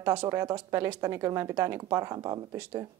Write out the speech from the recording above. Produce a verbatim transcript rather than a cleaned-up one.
Tasuria tuosta pelistä, niin kyllä meidän pitää niinku parhaimpaamme pystyä.